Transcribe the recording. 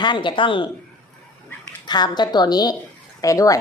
ท่านจะต้อง ทำเจ้าตัวนี้ไปด้วย